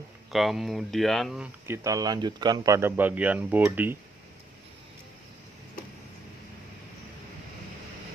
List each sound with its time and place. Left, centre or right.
0.3 s speech: centre